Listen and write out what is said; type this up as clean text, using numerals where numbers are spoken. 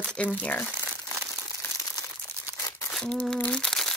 What's in here.